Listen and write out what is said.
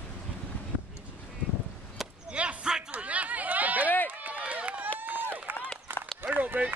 Yes! Strike three! Yes! Baby! There you go, baby.